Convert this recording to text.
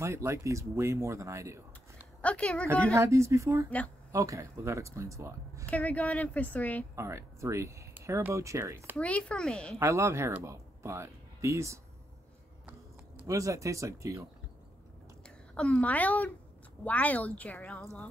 Might like these way more than I do. Okay, we're going. Have you had these before? No. Okay, well that explains a lot. Okay, we're going in for 3. All right, 3. Haribo cherry. 3 for me. I love Haribo, but these... What does that taste like to you? A mild, wild cherry almost.